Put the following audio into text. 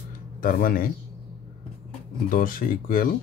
তার মানে 10 ইকুয়াল।